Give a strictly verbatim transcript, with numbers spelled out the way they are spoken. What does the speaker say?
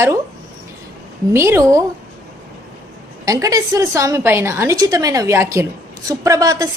మీరు వెంకటేశ్వర స్వామి పైన అనుచితమైన వ్యాఖ్యలు, సుప్రభాత.